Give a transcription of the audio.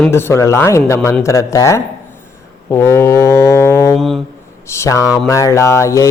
சொல்லலாம் இந்த மந்திரத்தை. ஓம் ஷாமளாயை.